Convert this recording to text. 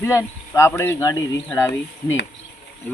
જાય ને તો આપણે એવી ગાડી રીસડાવી નહીં.